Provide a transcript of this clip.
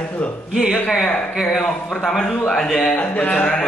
Itu loh. Iya ya, kayak yang waktu pertama dulu ada bocorannya.